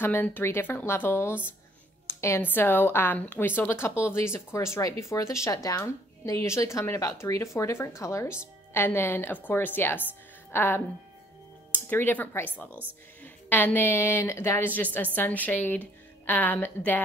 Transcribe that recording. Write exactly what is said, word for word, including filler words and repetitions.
Come in three different levels. And so um, we sold a couple of these, of course, right before the shutdown. They usually come in about three to four different colors. And then, of course, yes, um, three different price levels. And then that is just a sunshade um, that